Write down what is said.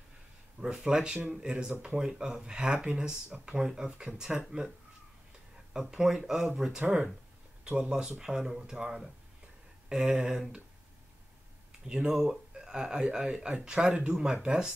reflection. It is a point of happiness, a point of contentment, a point of return to Allah subhanahu wa ta'ala. And I try to do my best.